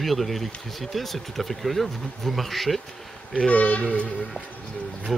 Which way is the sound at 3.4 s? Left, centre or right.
Left.